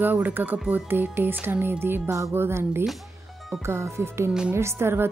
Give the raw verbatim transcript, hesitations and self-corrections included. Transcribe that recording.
ఉడకకపోతే taste అనేది బాగోదండి. ఒక fifteen minutes తర్వాత.